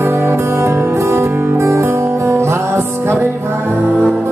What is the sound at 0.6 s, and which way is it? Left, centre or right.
Music, right.